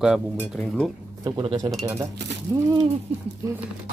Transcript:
Bumbunya kering dulu. Kita gunakan sendok yang ada.